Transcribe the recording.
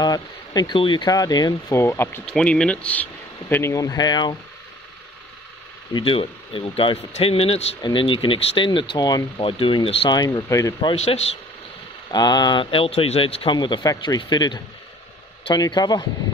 And cool your car down for up to 20 minutes, depending on how you do it. It will go for 10 minutes, and then you can extend the time by doing the same repeated process. LTZs come with a factory fitted tonneau cover.